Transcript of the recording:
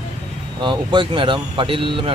उपायुक्त मॅडम, पाटील.